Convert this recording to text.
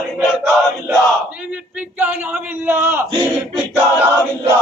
നിങ്ങൾക്കാവില്ല. ജീവിപ്പിക്കാനാവില്ല. ജീവിപ്പിക്കാനാവില്ല.